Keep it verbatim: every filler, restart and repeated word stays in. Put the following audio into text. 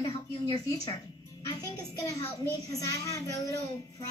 To help you in your future? I think it's gonna help me because I have a little problem.